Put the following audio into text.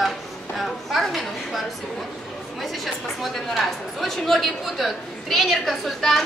Пару минут, пару секунд. Мы сейчас посмотрим на разницу. Очень многие путают тренер, консультант.